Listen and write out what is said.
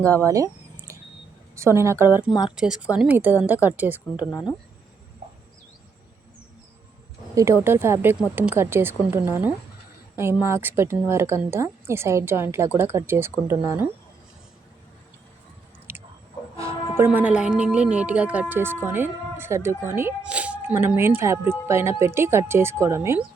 కావాలి. సో నేను అక్కడ వరకు మార్క్ చేసుకొని మిగతాదంతా కట్ చేసుకుంటున్నాను. ఈ టోటల్ ఫ్యాబ్రిక్ మొత్తం కట్ చేసుకుంటున్నాను. ఈ మార్క్స్ పెట్టిన వరకు అంతా ఈ సైడ్ జాయింట్లా కూడా కట్ చేసుకుంటున్నాను. ఇప్పుడు మన లైనింగ్ని నీట్గా కట్ చేసుకొని సర్దుకొని మన మెయిన్ ఫ్యాబ్రిక్ పైన పెట్టి కట్ చేసుకోవడమే.